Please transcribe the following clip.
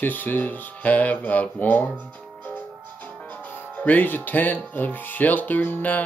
Kisses have outworn. Raise a tent of shelter now.